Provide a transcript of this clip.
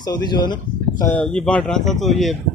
Saudi जो है ना ये बांट रहा था, तो ये।